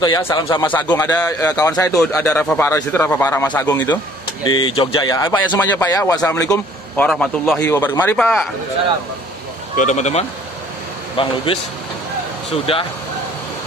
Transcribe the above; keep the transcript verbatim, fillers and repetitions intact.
Ya, salam sama Mas Agung. Ada eh, kawan saya itu, ada Rafa Parah di situ, Rafa Parah Mas Agung itu di Jogja ya. Ayo Pak ya semuanya Pak ya. Wassalamualaikum warahmatullahi wabarakatuh. Mari Pak. Tuh teman-teman, Bang Lubis sudah.